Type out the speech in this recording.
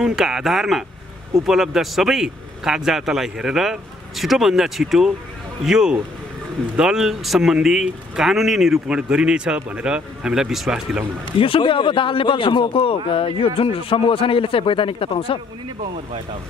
कानुनका आधारमा उपलब्ध सबै कागजातलाई हेरेर छिटोभन्दा छिटो यो दल सम्बन्धी कानुनी निरूपण गरिनेछ भनेर हामीलाई विश्वास दिलाउनु भयो। यो सँगै अब दाहाल नेपाल समूहको यो जुन समूह छ नि, यसले चाहिँ वैधानिकता पाउँछ?